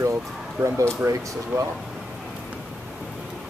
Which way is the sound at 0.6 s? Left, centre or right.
Right.